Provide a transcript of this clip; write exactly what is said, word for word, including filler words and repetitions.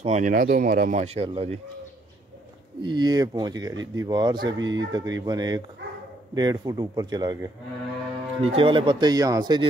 सुहांजना तो हमारा माशाअल्लाह जी ये पहुंच गया जी, दीवार से भी तकरीबन एक डेढ़ फुट ऊपर चला गया। नीचे वाले पत्ते यहाँ से।